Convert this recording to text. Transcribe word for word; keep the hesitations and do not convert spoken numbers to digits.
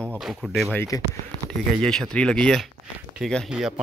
हूँ आपको खुड्डे भाई के, ठीक है। ये छतरी लगी है, ठीक है, ये।